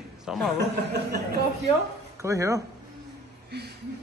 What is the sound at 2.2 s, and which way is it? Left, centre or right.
Speech, centre.